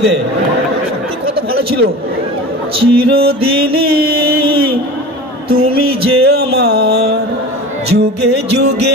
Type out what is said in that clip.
দে। সত্যি কত ভালো ছিল। চিরদিনই তুমি যে আমার যুগে যুগে।